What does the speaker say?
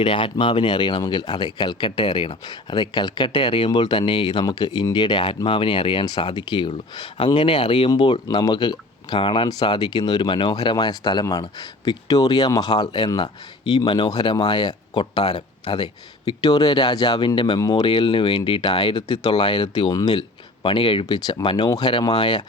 ആത്മാവിനെ അറിയണമെങ്കിൽ അതെ, കൽക്കട്ട അറിയണം. അതെ, കൽക്കട്ട അറിയുമ്പോൾ തന്നെ നമുക്ക് ഇന്ത്യയുടെ ആത്മാവിനെ അറിയാൻ സാധിക്കുകയുള്ളൂ. അങ്ങനെ അറിയുമ്പോൾ നമുക്ക് കാണാൻ സാധിക്കുന്ന ഒരു മനോഹരമായ സ്ഥലമാണ് വിക്ടോറിയ മഹാൾ എന്ന ഈ മനോഹരമായ കൊട്ടാരം. അതെ, വിക്ടോറിയ രാജാവിന്റെ മെമ്മോറിയലിന് വേണ്ടിയിട്ട് 1901-ൽ പണി കഴിപ്പിച്ച മനോഹരമായ.